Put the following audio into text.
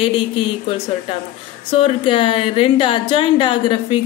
ஏடிக்கு equal சொல்லிட்டாங்க. So ரெண்டு adjoint ஆகிற.